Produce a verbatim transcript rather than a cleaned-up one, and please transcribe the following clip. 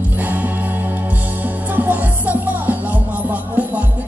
จังหวะซัมบ้าเรามาบะโอบะด้วย